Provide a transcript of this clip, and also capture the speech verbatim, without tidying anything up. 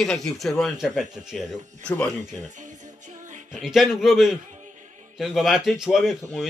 Taki w czerwonej czapeczce przyjeżdżał, przywoził ciebie. I ten gruby, ten gowaty człowiek mówi,